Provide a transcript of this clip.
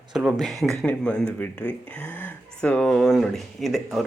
ಸ್ವಲ್ಪ ಬೇಗನೆ ಬಂದುಬಿಟ್ವಿ. ಸೊ ನೋಡಿ, ಇದೆ ಅವ್ರ.